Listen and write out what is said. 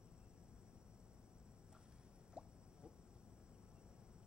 (no speech)